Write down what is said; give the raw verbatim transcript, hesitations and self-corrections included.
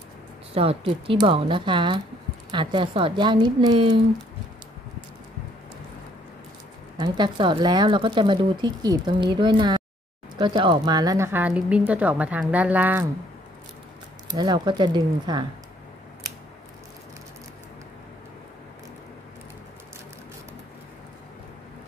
สอดจุดที่บอกนะคะ อาจจะสอดยากนิดนึง หลังจากสอดแล้วเราก็จะมาดูที่กลีบตรงนี้ด้วยนะ ก็จะออกมาแล้วนะคะริบบิ้นก็จะออกมาทางด้านล่าง แล้วเราก็จะดึงค่ะ